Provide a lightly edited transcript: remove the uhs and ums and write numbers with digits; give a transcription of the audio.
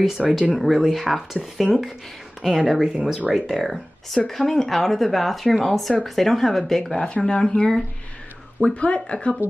So I didn't really have to think, and everything was right there. So coming out of the bathroom also, because I don't have a big bathroom down here, we put a couple